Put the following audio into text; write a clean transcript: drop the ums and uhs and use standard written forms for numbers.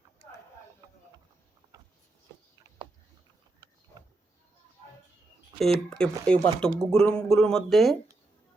এই উপাত্তগুলোর মধ্যে।